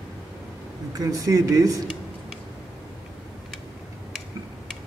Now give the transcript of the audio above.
You can see this.